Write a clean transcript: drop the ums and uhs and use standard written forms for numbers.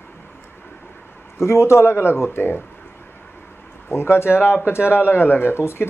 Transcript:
क्योंकि वो तो अलग अलग होते हैं, उनका चेहरा आपका चेहरा अलग अलग है, तो उसकी।